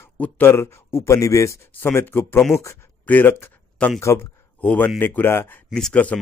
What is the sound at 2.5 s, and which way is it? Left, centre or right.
Speech, left.